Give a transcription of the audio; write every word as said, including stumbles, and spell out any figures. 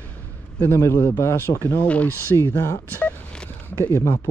In the middle of the bar, so I can always see that. Get your map.